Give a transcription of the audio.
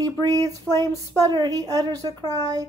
He breathes, flames sputter, he utters a cry.